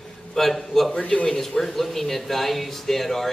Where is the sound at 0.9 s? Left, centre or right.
Left.